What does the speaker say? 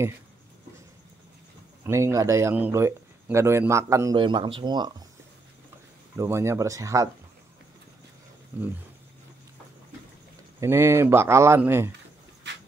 Ini nggak ada yang nggak doyan makan, doyan makan semua. Dombanya pada sehat. Ini bakalan nih.